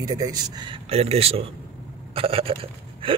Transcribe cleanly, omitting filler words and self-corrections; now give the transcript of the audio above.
Guys. Ayan guys, oh.